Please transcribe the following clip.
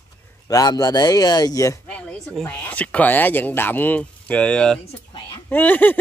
Làm là để gì? Rèn luyện sức khỏe. Sức khỏe, vận động rồi. Rèn luyện sức khỏe.